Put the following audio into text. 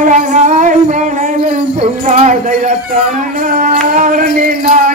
அழகாய் வளையல் செய்தார்.